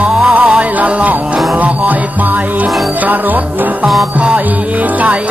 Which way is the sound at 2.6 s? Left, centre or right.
Right.